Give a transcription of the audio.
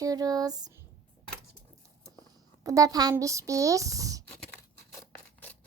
Diyoruz. Bu da pembiş bir.